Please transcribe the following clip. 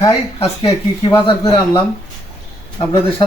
খাই আজকে কি কি বাজার করে আনলাম আপনাদের সাথে।